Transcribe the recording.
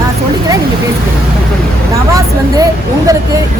நான் சொல்லிக்கிறேன், நீங்க பேசிக்கிறீங்க. நவாஸ் வந்து உங்களுக்கு.